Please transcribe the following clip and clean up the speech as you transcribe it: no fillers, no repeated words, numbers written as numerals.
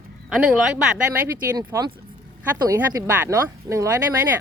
เอา100 บาทได้ไหมพี่จิน พร้อมค่าส่งอีก50 บาทเนาะ100ได้ไหมเนี่ย